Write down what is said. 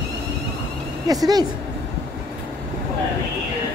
Yes, it is.